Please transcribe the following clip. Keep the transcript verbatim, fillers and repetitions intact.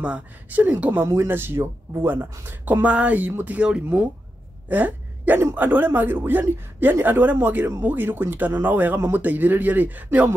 Icio nĩ ngoma mwĩ nacio bwana. Komai mũtige ũrimũ, eh? Yani andũ arĩa magĩrĩirwo, yani yani andũ arĩa mwagĩrĩirwo kũnyitana nao wega mamũteithĩrĩrie rĩ, nĩo.